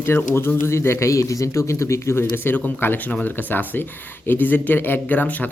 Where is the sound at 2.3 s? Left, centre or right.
Left.